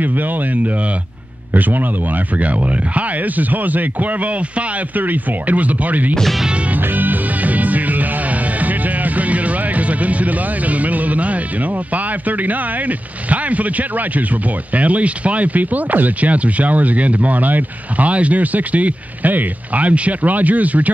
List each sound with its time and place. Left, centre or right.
0.0 s speech: right
6.7 s music: right